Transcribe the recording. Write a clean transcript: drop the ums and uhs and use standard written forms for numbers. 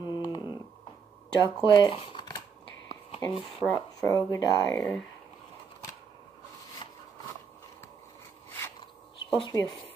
Ducklett, and Frogadier. It's supposed to be a